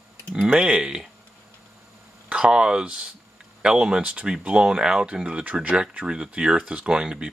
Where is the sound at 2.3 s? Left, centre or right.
Centre.